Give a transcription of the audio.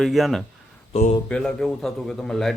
ગયા ને તો પહેલાં કેવું થતું કે તમે લાઇટ